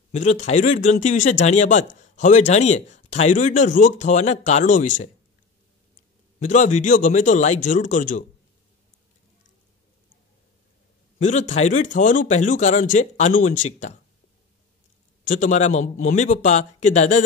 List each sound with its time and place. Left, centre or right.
0.1 s speech: left
6.4 s speech: left
11.1 s speech: left
15.2 s speech: left